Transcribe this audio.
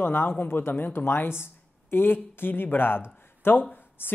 Um comportamento mais equilibrado. Então, se